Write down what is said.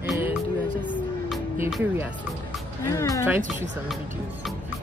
And we are just here we are and trying to shoot some videos.